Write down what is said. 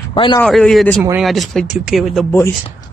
Right now, earlier this morning, I just played 2K with the boys.